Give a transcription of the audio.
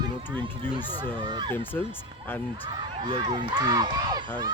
To introduce themselves, and we are going to have